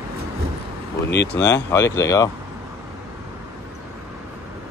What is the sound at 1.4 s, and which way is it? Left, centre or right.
Speech, left.